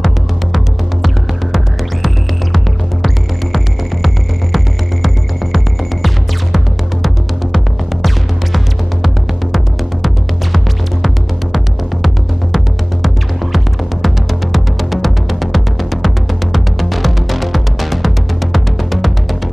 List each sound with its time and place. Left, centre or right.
2.0 s music: centre
8.5 s music: centre
14.0 s music: centre